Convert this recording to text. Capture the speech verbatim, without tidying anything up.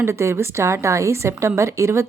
தேர்வு ஸ்டார்ட் ஆகி செப்டம்பர் இருபத்தி.